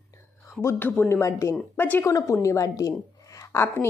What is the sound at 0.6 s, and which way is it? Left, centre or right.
Speech, left.